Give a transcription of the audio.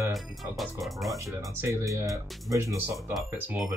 I was about to call it Huarache then. I'd say the original Sock Dart fits more of a